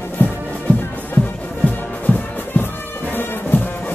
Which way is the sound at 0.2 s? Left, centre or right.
Left.